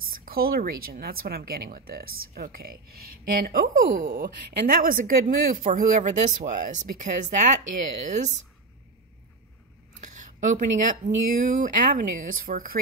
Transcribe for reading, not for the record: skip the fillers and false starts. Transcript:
Colder region. That's what I'm getting with this. Okay. And oh, and that was a good move for whoever this was, because that is opening up new avenues for